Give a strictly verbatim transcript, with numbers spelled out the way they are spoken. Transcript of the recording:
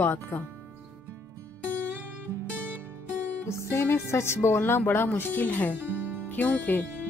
बात का। गुस्से में सच बोलना बड़ा मुश्किल है, क्योंकि।